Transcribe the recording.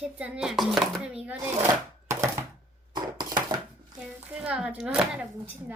했잖아요. 그럼 이거를 이렇게 긁어가지고 하나를 뭉친.